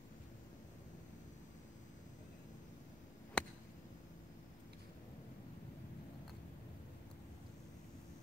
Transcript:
(no speech)